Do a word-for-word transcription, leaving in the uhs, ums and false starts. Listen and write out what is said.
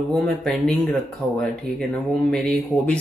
वो मैं पेंडिंग रखा हुआ है, ठीक है ना। वो मेरी हॉबीज़।